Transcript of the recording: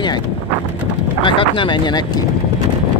Meg hát ne menjenek ki.